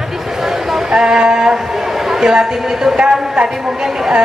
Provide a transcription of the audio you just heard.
Gelatin itu kan tadi mungkin.